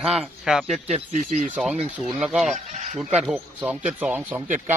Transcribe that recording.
5 ครับ 7744210 แล้วก็ 086 272 27